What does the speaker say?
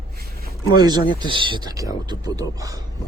Mojej żonie też się takie auto podoba.